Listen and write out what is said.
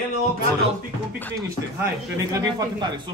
Hello, gata, un pic liniște. Hai, că ne grăbim foarte tare.